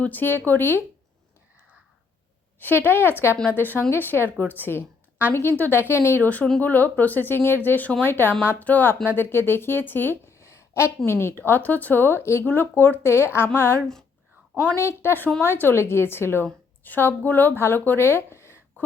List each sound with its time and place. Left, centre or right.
0.0 s a woman's voice: left
2.6 s a woman's voice: left
6.2 s a woman's voice: left
14.8 s a woman's voice: left